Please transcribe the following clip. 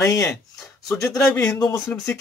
नहीं है। सो जितने भी हिंदू, मुस्लिम, सिख।